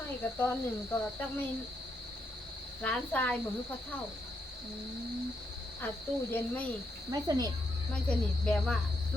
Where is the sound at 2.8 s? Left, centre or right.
Centre.